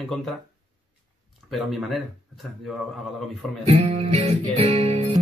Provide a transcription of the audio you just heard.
En contra, pero a mi manera. Yo hago mi forma. Así que.